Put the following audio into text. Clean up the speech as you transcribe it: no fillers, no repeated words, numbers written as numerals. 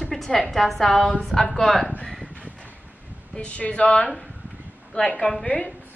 To protect ourselves, I've got these shoes on, like gumboots.